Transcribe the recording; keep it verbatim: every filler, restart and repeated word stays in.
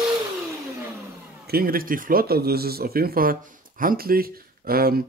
Ging richtig flott, also es ist auf jeden Fall handlich. Ähm,